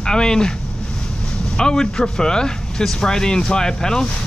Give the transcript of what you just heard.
I mean, I would prefer to spray the entire panel.